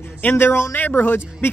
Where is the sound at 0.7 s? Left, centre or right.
Left.